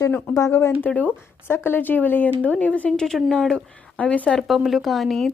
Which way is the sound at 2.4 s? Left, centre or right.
Left.